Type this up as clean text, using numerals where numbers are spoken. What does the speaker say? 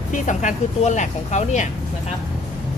ที่สำคัญคือตัว rack ของเขาเนี่ยนะครับ